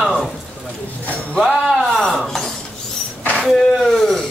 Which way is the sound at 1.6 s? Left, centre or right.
Centre.